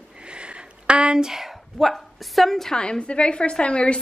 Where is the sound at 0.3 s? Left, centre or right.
Right.